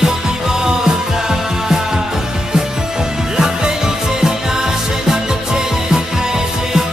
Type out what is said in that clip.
Ogni volta. La felice rinasce, dalle ceneri cresce.